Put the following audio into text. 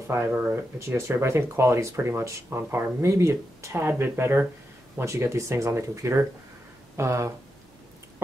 5 or a GS3, but I think the quality is pretty much on par. Maybe a tad bit better once you get these things on the computer.